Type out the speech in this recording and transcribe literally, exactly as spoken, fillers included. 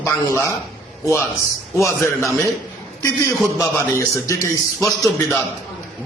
বাংলা ওয়াজ, ওয়াজের নামে তৃতীয় খুতবা বানিয়েছে, যেটা স্পষ্ট বিদাত।